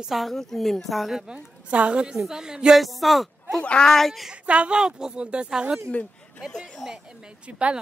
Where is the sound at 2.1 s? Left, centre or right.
Centre.